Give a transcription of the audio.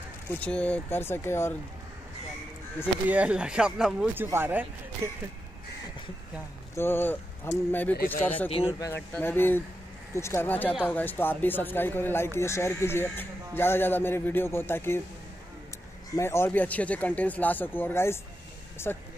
कुछ कर सके। और जैसे कि ये लड़का अपना मुंह छुपा रहा है, तो मैं भी कुछ कर सकूँ, मैं भी कुछ करना चाहता हूँ गाइस। तो आप भी सब्सक्राइब करें, लाइक कीजिए, शेयर कीजिए ज़्यादा से ज़्यादा मेरे वीडियो को, ताकि मैं और भी अच्छे अच्छे कंटेंट्स ला सकूँ। और गाइस ऐसा।